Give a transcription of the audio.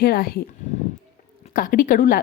खेळ आहे. काकडी कडू.